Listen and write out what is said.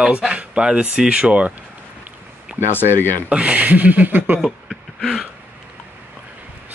By the seashore. Now say it again.